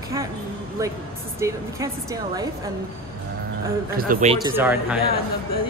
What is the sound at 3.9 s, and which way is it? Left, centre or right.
Speech, right.